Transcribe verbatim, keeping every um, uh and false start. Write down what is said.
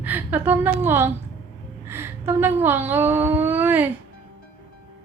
ข้าวต้มนั่งมอง ต้มนั่งมองโอ้ย